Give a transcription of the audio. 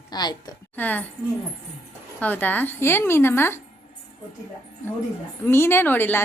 ಆಯಿತು. ಹಾಂ, ಹೌದಾ? ಏನು ಮೀನಮ್ಮ? ಗೊತ್ತಿಲ್ಲ, ನೋಡಿಲ್ಲ. ಮೀನೇ ನೋಡಿಲ್ಲ.